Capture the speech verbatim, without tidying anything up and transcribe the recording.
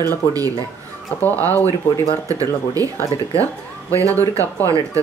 ഉള്ള പൊടിയില്ലേ, അപ്പോൾ ആ ഒരു പൊടി, വറുത്തിട്ടുള്ള പൊടി അതെടുക്കുക. അപ്പോൾ ഞാനതൊരു കപ്പാണ് എടുത്തത്.